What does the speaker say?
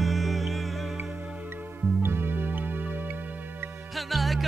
And I